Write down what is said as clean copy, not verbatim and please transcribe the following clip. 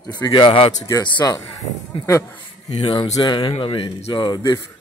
to figure out how to get some. You know what I'm saying? I mean, it's all different.